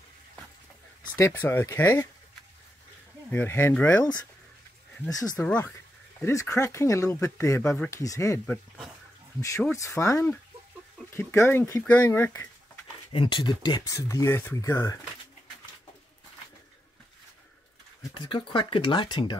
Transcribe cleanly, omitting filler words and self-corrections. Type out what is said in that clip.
Steps are okay. We got handrails. And this is the rock. It is cracking a little bit there above Ricky's head, but I'm sure it's fine. Keep going, keep going, Rick. Into the depths of the earth we go. But it's got quite good lighting down.